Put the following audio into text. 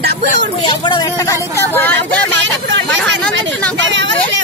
డబ్బులు ఎవడో పెట్టగలిగితే వాడిదే మాట. మనం అన్నం తింటున్నాం.